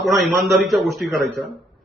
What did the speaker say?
पुन्हा इमानदारीच्या गोष्टी करायच्या.